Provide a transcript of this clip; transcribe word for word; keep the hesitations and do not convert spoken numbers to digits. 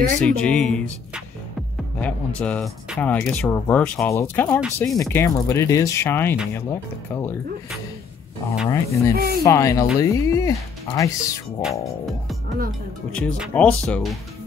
T C Gs. That one's a kind of, I guess, a reverse holo. It's kind of hard to see in the camera, but it is shiny. I like the color. All right, and then finally, Ice Wall, which is also